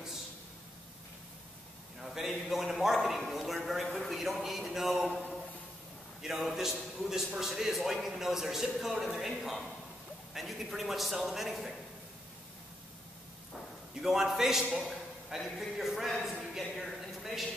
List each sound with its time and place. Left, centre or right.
2.0 s a man's voice: centre
6.2 s a man's voice: centre
14.0 s a man's voice: centre
16.5 s a sound: centre